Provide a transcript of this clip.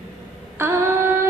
I